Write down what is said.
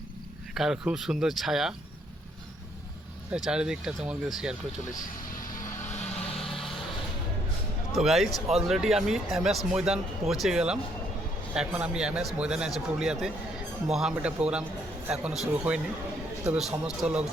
কারণ খুব সুন্দর ছায়া। তাই চারিদিকটা তোমাদেরকে শেয়ার করে চলেছি। তো গাইজ, অলরেডি আমি MS ময়দান পৌঁছে গেলাম। এখন আমি MS ময়দানে আছি পুরুলিয়াতে। মহামেটা প্রোগ্রাম এখনও শুরু হয়নি, তবে সমস্ত লোক।